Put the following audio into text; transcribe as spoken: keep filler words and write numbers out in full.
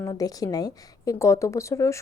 দেখি নাই। এই গত বছরও।